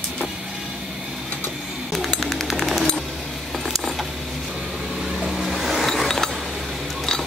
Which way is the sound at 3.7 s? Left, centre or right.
Centre.